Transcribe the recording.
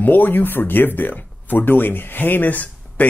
More you forgive them for doing heinous